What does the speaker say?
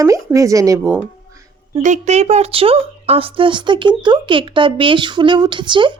আমি ভেজে নেব। দেখতেই পারছো আস্তে আস্তে কিন্তু কেকটা বেশ ফুলে উঠেছে।